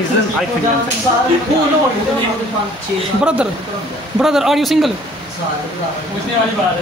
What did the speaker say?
I think I'm single. Brother, brother, are you single?